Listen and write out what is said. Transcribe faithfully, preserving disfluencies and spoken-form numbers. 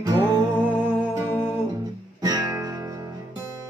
Ko.